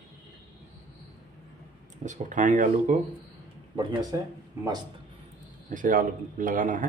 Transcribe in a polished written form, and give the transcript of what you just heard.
इसको उठाएंगे आलू को बढ़िया से मस्त, इसे आलू लगाना है।